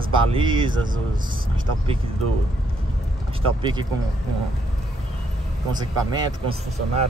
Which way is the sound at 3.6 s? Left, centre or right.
Centre.